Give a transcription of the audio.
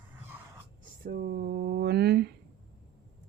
0